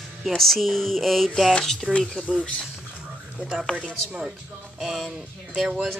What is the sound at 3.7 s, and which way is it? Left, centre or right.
Speech, right.